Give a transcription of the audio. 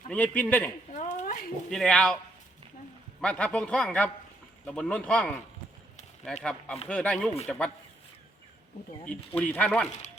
นี่ไงปิ้นได้เนี่ย ที่แล้ว บ้านทับพงท่องครับตำบลโนนท่อง นะครับอำเภอได้ยุ่งจังหวัด อุดรธานี